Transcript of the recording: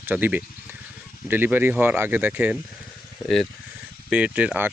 দিবে। ডেলিভারি হওয়ার আগে দেখেন এর পেটের।